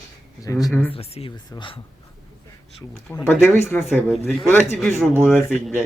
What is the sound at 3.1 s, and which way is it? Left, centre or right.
Speech, centre.